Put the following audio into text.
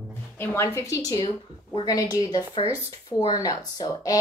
In 152, we're going to do the first four notes. So A,